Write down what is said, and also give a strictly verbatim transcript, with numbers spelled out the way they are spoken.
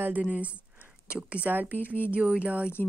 Geldiniz. Çok güzel bir videoyla yine.